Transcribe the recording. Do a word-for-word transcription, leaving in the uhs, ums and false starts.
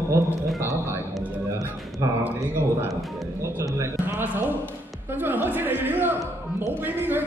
我我打排球嘅咋，你應該好大力嘅。我盡力。下手，鄧俊文開始嚟料啦，唔好俾面佢。